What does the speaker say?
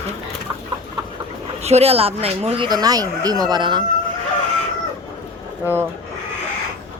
সরিয়া লাভ নাই, মুরগি তো নাই, ডিমও পারে না। তো।